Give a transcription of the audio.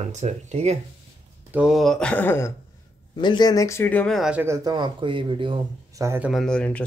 Answer. ठीक है, तो मिलते हैं नेक्स्ट वीडियो में। आशा करता हूँ आपको ये वीडियो सहायतामंद और इंटरेस्ट।